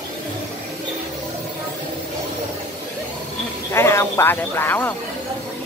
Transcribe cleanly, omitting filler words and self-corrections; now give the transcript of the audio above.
Thấy ông bà đẹp lão không?